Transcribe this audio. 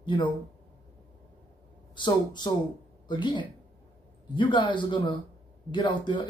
You know, so again, you guys are going to get out there.